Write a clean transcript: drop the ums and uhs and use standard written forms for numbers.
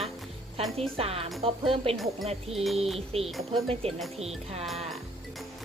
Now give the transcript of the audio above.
ชั้นที่ 3 ก็เพิ่มเป็น 6 นาที 4 ก็เพิ่มเป็น 7 นาทีค่ะ